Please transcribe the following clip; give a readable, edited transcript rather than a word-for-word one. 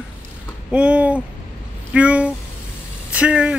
5, 6, 7.